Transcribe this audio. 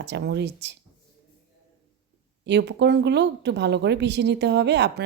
কাঁচামরিচ। এই উপকরণগুলো একটু ভালো করে পিষে নিতে হবে। আপনারা।